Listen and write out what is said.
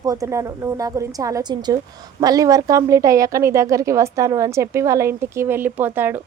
పోతున్నాను, నువ్వు నా గురించి ఆలోచించు, మళ్ళీ వర్క్ కంప్లీట్ అయ్యాక నీ దగ్గరికి వస్తాను అని చెప్పి వాళ్ళ ఇంటికి వెళ్ళిపోతాడు.